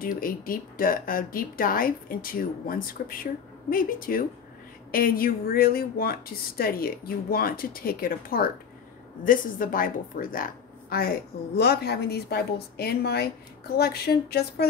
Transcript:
Do a deep dive into one scripture, maybe two, and you really want to study it. You want to take it apart. This is the Bible for that. I love having these Bibles in my collection just for